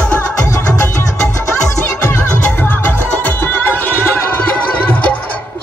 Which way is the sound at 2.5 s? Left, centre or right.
Left.